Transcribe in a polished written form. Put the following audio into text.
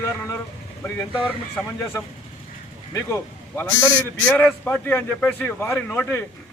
ఉన్నారు. మరి ఇది ఎంతవరకు మీకు సమంజసం? మీకు వాళ్ళందరినీ ఇది బీఆర్ఎస్ పార్టీ అని చెప్పేసి వారి నోటి